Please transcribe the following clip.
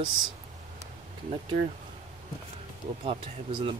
This connector, little pop tab is in the